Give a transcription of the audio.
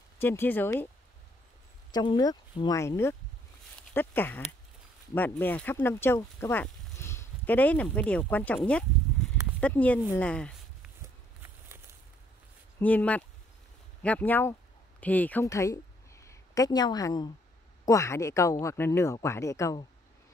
Trên thế giới, trong nước, ngoài nước, tất cả bạn bè khắp năm châu các bạn. Cái đấy là một cái điều quan trọng nhất. Tất nhiên là nhìn mặt gặp nhau thì không thấy, cách nhau hàng quả địa cầu hoặc là nửa quả địa cầu.